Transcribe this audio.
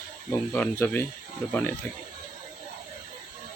এবং পাঞ্জাবি আমরা বানিয়ে থাকি।